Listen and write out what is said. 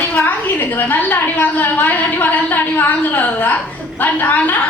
வாங்கி இருக்கிறேன். நல்ல அடி வாங்குற, வாய் அடி நல்ல அடி வாங்குறது தான். பட் ஆனா.